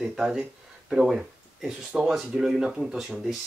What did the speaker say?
Detalle. Pero bueno, eso es todo. Así yo le doy una puntuación de